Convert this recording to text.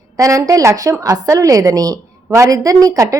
తనంటే లక్ష్యం అస్సలు లేదని, వారిద్దరినీ కట్టడి.